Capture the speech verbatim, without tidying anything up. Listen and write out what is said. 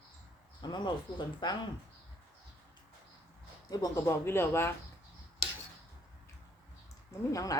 เอามาบอกสู่กันฟัง ยายบวงก็บอกอยู่แล้วว่า มันมีหยังหลาย